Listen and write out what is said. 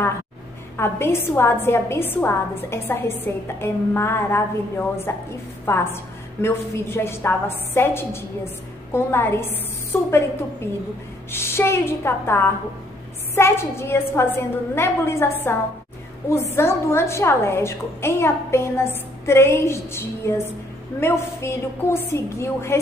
Abençoados e abençoadas, essa receita é maravilhosa e fácil. Meu filho já estava 7 dias com o nariz super entupido, cheio de catarro, 7 dias fazendo nebulização, usando antialérgico. Em apenas 3 dias, meu filho conseguiu